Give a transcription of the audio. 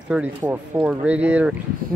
34 Ford radiator.